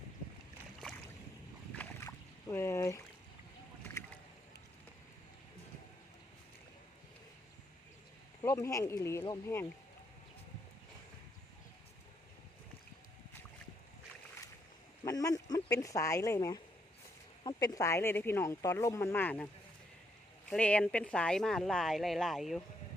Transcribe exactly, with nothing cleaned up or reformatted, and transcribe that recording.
เว้ย ลมแห้งอีหลีลมแห้ง มันมันมันเป็นสายเลยไหม มันเป็นสายเลยเด้พี่น้องตอนลมมันมานะ แลนเป็นสายมาลายลายลายอยู่